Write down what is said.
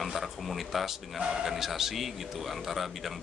Antara komunitas dengan organisasi gitu, antara bidang.